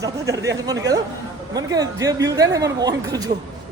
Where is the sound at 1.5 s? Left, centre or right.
Centre.